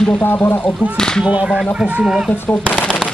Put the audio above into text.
Do tábora, odkud si přivolává na posilu leteckou.